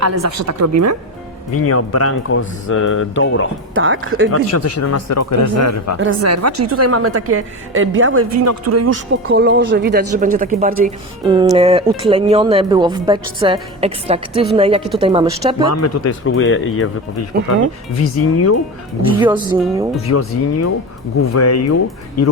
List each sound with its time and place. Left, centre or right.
0.0 s a woman's voice: right
1.5 s speech: left
3.8 s a woman's voice: right
4.3 s speech: left
6.0 s a woman's voice: right
9.3 s a woman's voice: right
15.7 s speech: left
18.3 s speech: left
19.2 s speech: centre
20.1 s speech: left